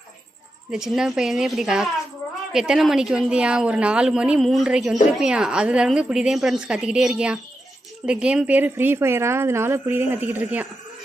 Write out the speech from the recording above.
இந்த சின்ன பையனே இப்படி எத்தனை மணிக்கு வந்தியான்? ஒரு 4 மணி 3:30க்கு வந்துருப்பியான். அதுலேருந்து இப்படிதான் ஃப்ரெண்ட்ஸ் கத்திக்கிட்டே இருக்கியான். இந்த கேம் பேர் ஃப்ரீ ஃபயரா, அதனால இப்படிதான் கத்திக்கிட்டு இருக்கியான்.